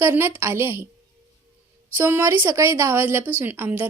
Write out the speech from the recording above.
करण्यात आले आहे. सोमवारी सकाळी 10 वाजल्यापासून आमदार.